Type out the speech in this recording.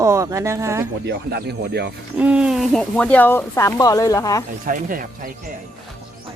ออกอะนะคะ ใช้แค่หัวเดียวดันแค่หัวเดียว อืมหัวเดียวสามบ่อเลยเหรอคะ ใช้ไม่ใช่ครับใช้แค่ไอ้